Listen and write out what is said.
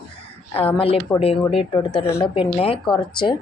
മല്ലിപ്പൊടിയും കൂടി ഇട്ട് കൊടുത്തിട്ടുണ്ട്. പിന്നെ കുറച്ച്.